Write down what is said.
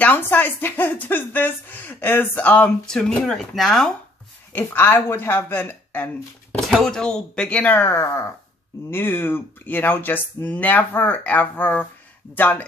Downside to this is, to me right now, if I would have been a total beginner, noob, you know, just never ever done